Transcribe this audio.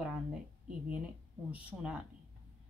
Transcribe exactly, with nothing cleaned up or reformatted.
Grande y viene un tsunami.